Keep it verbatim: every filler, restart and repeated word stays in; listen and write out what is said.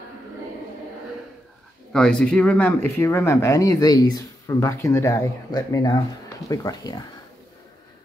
Guys, if you remember, if you remember any of these from back in the day, let me know. What we got here?